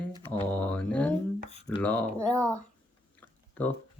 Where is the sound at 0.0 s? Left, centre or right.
Centre.